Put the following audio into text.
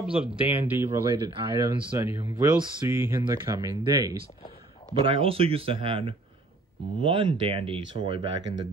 Of Dandy related items that you will see in the coming days. But I also used to have one Dandy toy back in the